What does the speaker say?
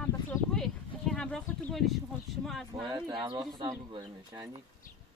به کوی که همراه خودتون بردید، شما از باید همراه خودم ببریمش، یعنی.